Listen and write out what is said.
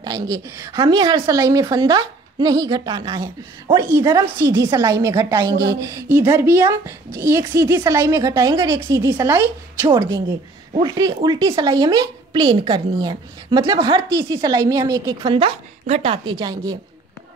घटाएंगे, हमें हर सिलाई में फंदा नहीं घटाना है। और इधर हम सीधी सिलाई में घटाएंगे, इधर भी हम एक सीधी सिलाई में घटाएंगे और एक सीधी सिलाई छोड़ देंगे। उल्टी उल्टी सिलाई हमें प्लेन करनी है, मतलब हर तीसरी सिलाई में हम एक एक फंदा घटाते जाएंगे।